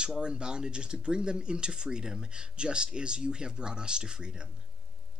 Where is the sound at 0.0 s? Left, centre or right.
Centre.